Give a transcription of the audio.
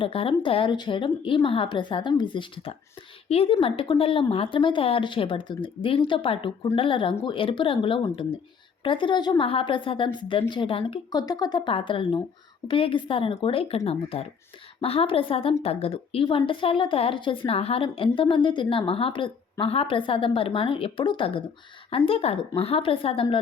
ప్రకారం తయారు చేయడం ఈ మహాప్రసాదం విశిష్టత. ఇది మట్టి కుండల్లో మాత్రమే తయారు చేయబడుతుంది. దీనితో పాటు కుండల రంగు ఎరుపు రంగులో ఉంటుంది. ప్రతిరోజు మహాప్రసాదం సిద్ధం చేయడానికి కొత్త కొత్త పాత్రలను ఉపయోగిస్తారని కూడా ఇక్కడ నమ్ముతారు. మహాప్రసాదం తగ్గదు. ఈ వంటశాలలో తయారు చేసిన ఆహారం ఎంతమంది తిన్నా మహాప్రసాదం పరిమాణం ఎప్పుడూ తగ్గదు. అంతేకాదు, మహాప్రసాదంలో.